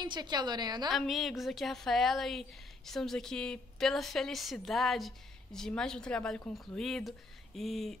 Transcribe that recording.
Gente, aqui é a Lorena. Amigos, aqui é a Rafaela e estamos aqui pela felicidade de mais um trabalho concluído e